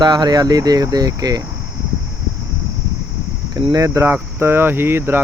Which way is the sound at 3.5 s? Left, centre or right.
Right.